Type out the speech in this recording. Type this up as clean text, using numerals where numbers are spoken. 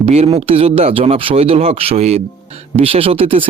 বীর মুক্তিযোদ্ধা জনাব শহীদুল হক শহীদ। বিশেষ অতিথি।